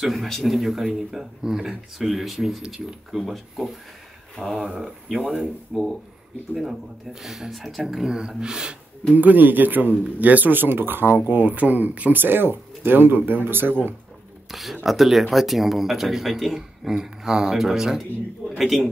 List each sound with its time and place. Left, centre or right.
0.0 s speech: centre
5.2 s speech: right
6.5 s speech: centre
9.1 s speech: right
12.2 s speech: right
14.5 s speech: centre